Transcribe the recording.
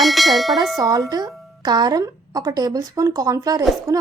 దానికి సరిపడా సాల్ట్, కారం, 1 table spoon cornflour వేసుకుని.